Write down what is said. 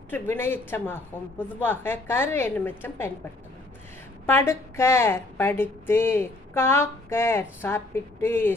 வினையெச்சமாகும். பொதுவாக கர் என்னும் எச்சம் பயன்படுத்தப்படும். படுக்கர் படித்து, காக்கர் சாப்பிட்டு,